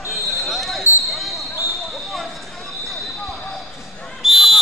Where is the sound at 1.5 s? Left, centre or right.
Left.